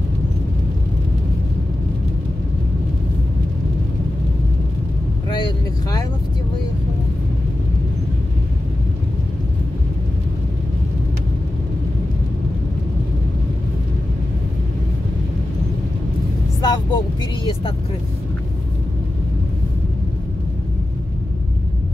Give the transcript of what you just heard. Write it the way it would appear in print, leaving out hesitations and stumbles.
Район Михайловки выехала. Слава богу, переезд открыт.